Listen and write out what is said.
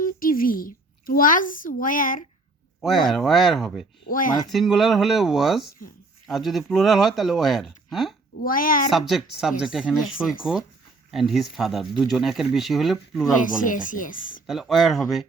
TV was, were. Were, were হবে। মানে singular হলে ওয়াজ, আর যদি প্লুরাল হয় তাহলে ওয়ার, হ্যাঁ। Were. Subject এখানে সৈকত and his father, দুজন, একের বেশি হলে প্লুরাল বলে এটাকে। তাহলে ওয়ার হবে।